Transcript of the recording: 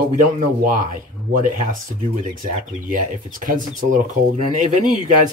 But we don't know why, what it has to do with exactly yet. If it's because it's a little colder. And if any of you guys